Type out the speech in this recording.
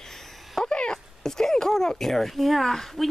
Okay, it's getting cold out here. Yeah, we